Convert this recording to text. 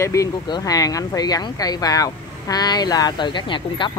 Pin của cửa hàng anh Phi gắn cây vào, hai là từ các nhà cung cấp.